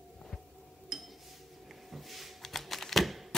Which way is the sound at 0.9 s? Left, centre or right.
Centre.